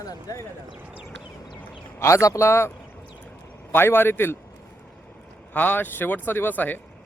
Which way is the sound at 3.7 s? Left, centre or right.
Left.